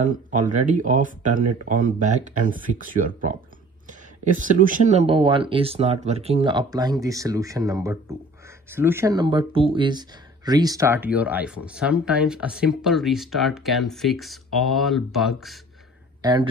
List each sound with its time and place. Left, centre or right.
0.0 s speech: right; by 15.6 s centre
16.2 s speech: centre